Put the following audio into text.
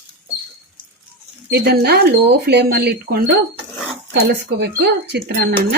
ಇದನ್ನು ಲೋ ಫ್ಲೇಮಲ್ಲಿ ಇಟ್ಕೊಂಡು ಕಲಿಸ್ಕೋಬೇಕು ಚಿತ್ರಾನ್ನನ.